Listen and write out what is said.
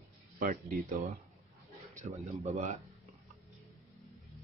Part dito sa bandang baba.